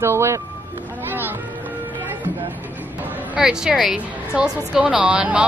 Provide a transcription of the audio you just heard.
Dole Whip? I don't know. All right, Sherry, tell us what's going on. Mom.